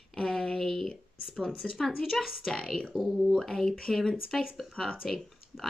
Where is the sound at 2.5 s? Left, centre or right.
Left.